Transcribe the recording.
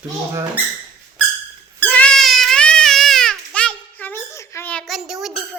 তুমি কোথায়? আমি এখন দুধ।